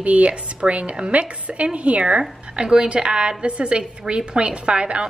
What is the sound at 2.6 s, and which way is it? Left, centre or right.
A woman's voice, right.